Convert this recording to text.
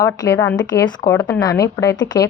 రావట్లేదు, అందుకే వేసి కొడుతున్నాను. ఇప్పుడైతే కేక్.